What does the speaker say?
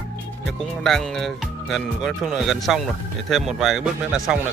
Nhưng cũng đang gần, có chung là gần xong rồi, để thêm một vài cái bước nữa là xong là.